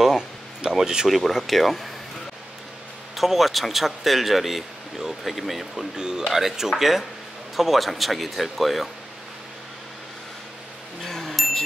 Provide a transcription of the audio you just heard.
나머지 조립을 할게요. 터보가 장착될 자리, 요 배기 매니폴드 아래쪽에 터보가 장착이 될 거예요. 이제.